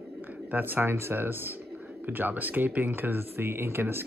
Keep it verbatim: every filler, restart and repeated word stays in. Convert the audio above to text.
That sign says, good job escaping, because it's the Ink and Escape.